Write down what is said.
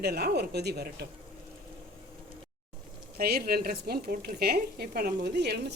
விடலாம், ஒரு கொதி வரட்டும். தயிர் 2.5 ஸ்பூன் போட்டிருக்கேன். இப்போ நம்ம வந்து எலுமிச்சை.